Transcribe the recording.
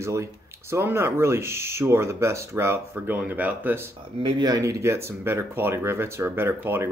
So I'm not really sure the best route for going about this. Maybe I need to get some better quality rivets or a better quality